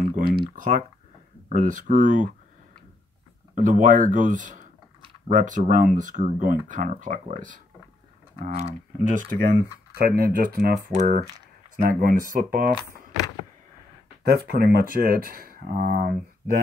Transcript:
Going clock, or the screw, the wire goes, wraps around the screw going counterclockwise. And just again, tighten it just enough where it's not going to slip off. That's pretty much it. Then